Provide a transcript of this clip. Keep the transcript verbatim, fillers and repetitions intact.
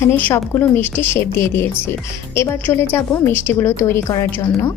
এখানে সবগুলো মিষ্টি শেপ দিয়ে দিয়েছি। এবার চলে যাব মিষ্টিগুলো তৈরি করার জন্য।